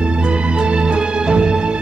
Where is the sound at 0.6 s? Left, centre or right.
Right.